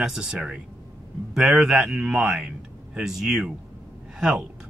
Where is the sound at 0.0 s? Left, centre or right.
Centre.